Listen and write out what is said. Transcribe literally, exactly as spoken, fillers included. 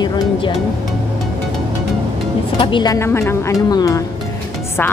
Meron dyan. Sa kabila naman ang ano mga.